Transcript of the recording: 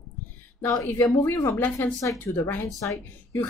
Now, if you're moving from left-hand side to the right-hand side, you